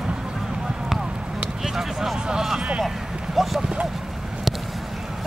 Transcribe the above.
Chodź tam, chodź!